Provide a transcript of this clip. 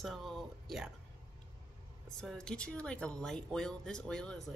So yeah. So get you like a light oil. This oil is